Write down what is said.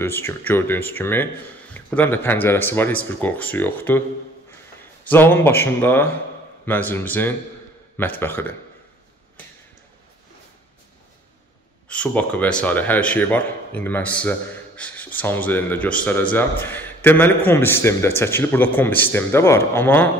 Gördüyünüz kimi. Buradan da pəncərəsi var, heç bir qorxusu yoxdur. Zalın başında mənzilimizin mətbəxidir. Su bakı və s. hər şey var. İndi mən sizə sanuzelini də göstərəcəm. Deməli, kombi sistemi də çəkilib. Burada kombi sistemi də var, amma